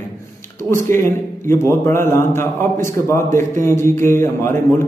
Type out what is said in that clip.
तो उसके ये बहुत बड़ा ऐलान था। अब इसके बाद देखते हैं जी कि हमारे मुल्क।